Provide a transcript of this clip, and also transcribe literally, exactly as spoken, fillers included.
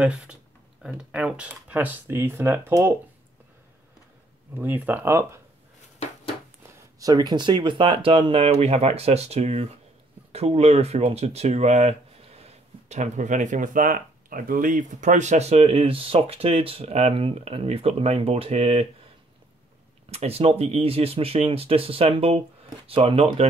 Lift and out past the Ethernet port. We'll leave that up. So we can see with that done now we have access to cooler if we wanted to uh, tamper with anything with that. I believe the processor is socketed, um, and we've got the main board here. It's not the easiest machine to disassemble, so I'm not going